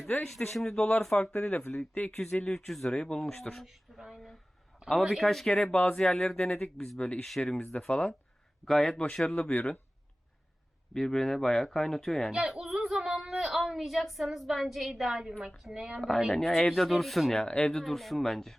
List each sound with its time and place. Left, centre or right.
0.3 s speech: centre
1.3 s speech: left
2.4 s a woman's voice: centre
3.9 s a sound: centre
4.9 s a woman's voice: centre
8.6 s speech: centre
9.2 s speech: left
10.9 s speech: centre
12.3 s a sound: centre
13.7 s a woman's voice: centre
16.0 s a woman's voice: centre
17.3 s a woman's voice: centre